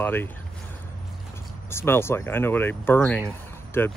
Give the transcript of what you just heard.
Body smells like. I know what a burning dead